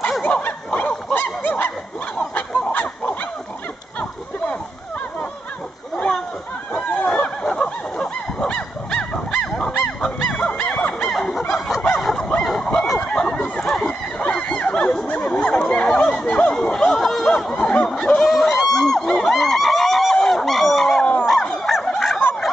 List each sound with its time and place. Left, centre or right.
0.2 s snicker: left
0.7 s goose: left
2.1 s fowl: centre
7.2 s honk: centre
10.3 s dog: centre
11.1 s honk: centre
12.0 s neigh: centre
13.0 s a sound: centre
16.5 s chatter: centre
17.8 s snicker: centre
18.2 s a sound: centre
21.0 s dog: left
21.3 s bow-wow: centre
21.8 s fowl: centre